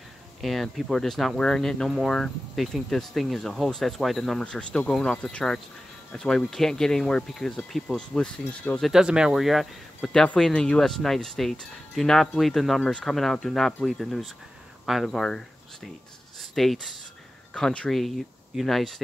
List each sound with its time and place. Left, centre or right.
0.4 s speech: centre
4.2 s speech: centre
8.9 s speech: centre
9.3 s speech: centre
10.2 s speech: centre